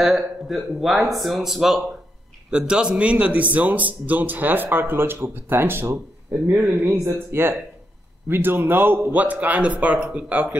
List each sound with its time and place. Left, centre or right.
0.0 s a man's voice: centre